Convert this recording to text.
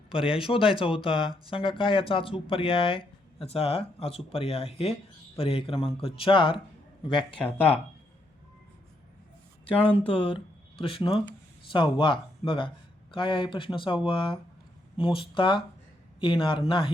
पर्याय शोधायचा होता. सांगा काय याचा अचूक पर्याय? याचा अचूक पर्याय आहे पर्याय क्रमांक 4, व्याख्याता. त्यानंतर प्रश्न सहावा बघा, काय आहे प्रश्न सहावा? मोजता येणार नाही.